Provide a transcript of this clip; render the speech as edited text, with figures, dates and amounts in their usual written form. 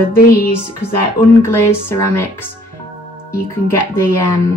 These, because they're unglazed ceramics, you can get the